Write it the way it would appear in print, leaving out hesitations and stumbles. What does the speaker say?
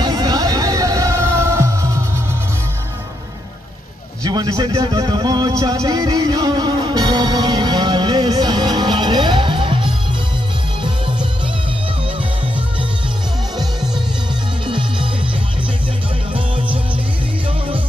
जीवन से दतमो चालिरियो रोकी वाले संगारे।